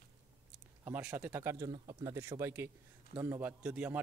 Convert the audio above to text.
আমার সাথে থাকার জন্য আপনাদের সবাইকে ধন্যবাদ। যদি আমার